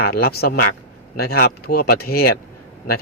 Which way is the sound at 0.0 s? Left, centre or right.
Left.